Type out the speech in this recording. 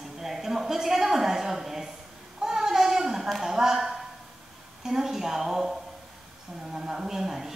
いただいてもどちらでも大丈夫です。このまま大丈夫な方は手のひらをそのまま上まで。